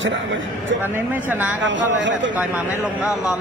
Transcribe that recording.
ชนะไหม วันนี้ไม่ชนะครับก็เลยแบบต่อยมาไม่ลงก็รอ